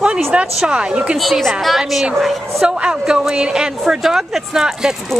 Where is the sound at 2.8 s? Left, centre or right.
Centre.